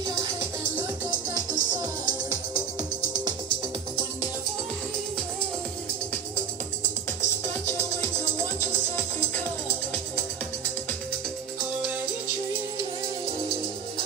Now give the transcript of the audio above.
Your head and look up at the sun. We're never leaving. Spread your wings and watch yourself become. Already dreaming.